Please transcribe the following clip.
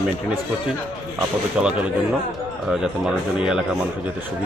Maintenance করছি আপাতত চলাচলের জন্য, যাতে মানুষজন, এই এলাকার মানুষের যাতে সুবিধা।